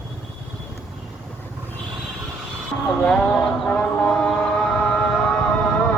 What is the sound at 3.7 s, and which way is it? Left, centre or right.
Music, centre.